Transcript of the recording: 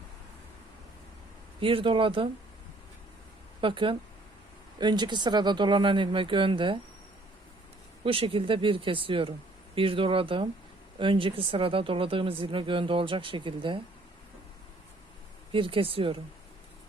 Bir doladım. Bakın, önceki sırada dolanan ilmek önde. Bu şekilde bir kesiyorum. Bir doladım. Önceki sırada doladığımız ilmek önde olacak şekilde bir kesiyorum.